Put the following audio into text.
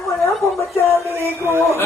หมดแล้วพรหมจารีกู